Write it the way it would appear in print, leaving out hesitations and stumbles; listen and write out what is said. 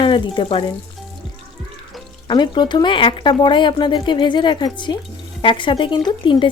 আপনারা দিতে পারেন। আমি প্রথমে একটা বড়াই আপনাদেরকে ভেজে দেখাচ্ছি, একসাথে কিন্তু তিনটে।